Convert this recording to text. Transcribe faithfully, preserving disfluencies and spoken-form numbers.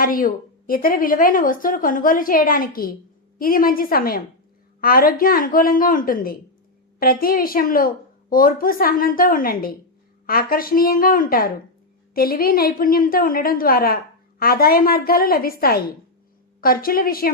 మరియు ఇతర విలువైన వస్తువులు కొనుగోలు చేయడానికి ఇది మంచి సమయం. ఆరోగ్యం అనుకూలంగా ఉంటుంది. ప్రతి విషయంలో ఓర్పు, సహనంతో ఉండండి. ఆకర్షణీయంగా ఉంటారు. తెలివి, నైపుణ్యంతో ఉండడం ద్వారా ఆదాయ మార్గాలు లభిస్తాయి. ఖర్చుల విషయం.